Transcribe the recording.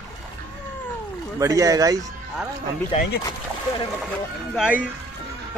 बढ़िया है गाइस, हम भी जाएंगे गाइस।